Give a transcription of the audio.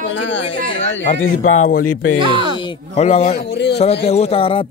Participa, Bolipe. Solo te gusta agarrar.